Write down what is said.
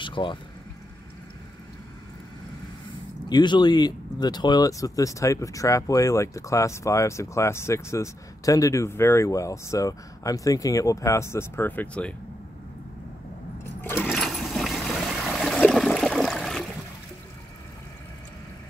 Cloth. Usually the toilets with this type of trapway, like the class 5s and class 6s, tend to do very well, so I'm thinking it will pass this perfectly.